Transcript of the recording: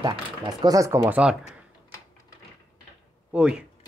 Las cosas como son. Uy.